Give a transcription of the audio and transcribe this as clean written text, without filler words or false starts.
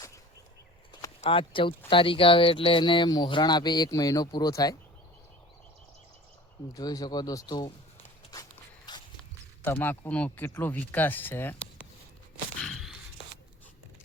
આ 14 તારીખ આવે એટલે એને મોહરણ આપે, એક મહિનો પૂરો થાય. જોઈ શકો દોસ્તો, તમાકુનો કેટલો વિકાસ છે.